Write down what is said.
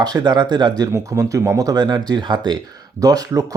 পাশে দাঁড়াতে রাজ্যের মুখ্যমন্ত্রী মমতা ব্যানার্জির হাতে 10 লক্ষ।